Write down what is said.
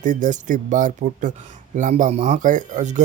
10થી 12 ફૂટ લાંબા મહાકાય અજગર.